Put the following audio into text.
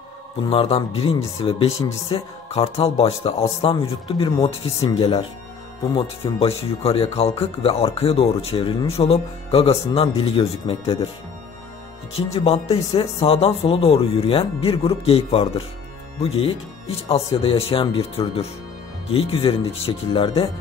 Bunlardan birincisi ve beşincisi kartal başlı aslan vücutlu bir motifi simgeler. Bu motifin başı yukarıya kalkık ve arkaya doğru çevrilmiş olup gagasından dili gözükmektedir. İkinci bantta ise sağdan sola doğru yürüyen bir grup geyik vardır. Bu geyik İç Asya'da yaşayan bir türdür. Geyik üzerindeki şekillerde